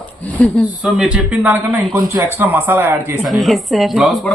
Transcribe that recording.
So మీరు చెప్పిన దానికన్నా ఇంకొంచెం ఎక్స్ట్రా మసాలా యాడ్ చేశాను. Yes, sir. Blouse కూడా.